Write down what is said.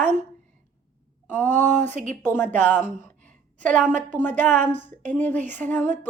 Oh, sige po, madam. Salamat po, madam. Anyway, salamat po.